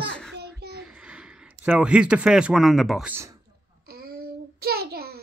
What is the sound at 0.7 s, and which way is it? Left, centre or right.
Speech, centre.